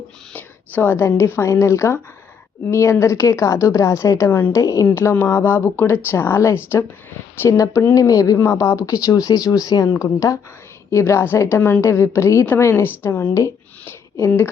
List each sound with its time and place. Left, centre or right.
0.3 s a woman's voice: left
4.3 s a woman's voice: left
4.5 s speech: left
5.3 s a woman's voice: left
13.8 s a sound: left